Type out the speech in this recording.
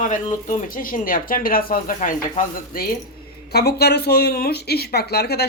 Ama ben unuttuğum için şimdi yapacağım. Biraz fazla kaynayacak. Fazla değil. Kabukları soyulmuş işbaklı arkadaşlar.